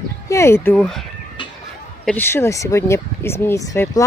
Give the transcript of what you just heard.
Я иду. Решила сегодня изменить свои планы.